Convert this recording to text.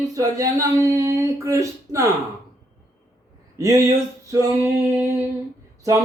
స్వజనం Krishna యుయుత్సుం.